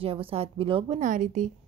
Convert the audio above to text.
जो है वो साथ व्लॉग बना रही थी।